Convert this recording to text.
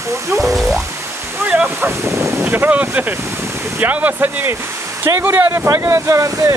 뭐죠? 여러분들, 양 박사님이 개구리 알을 발견한 줄 알았는데.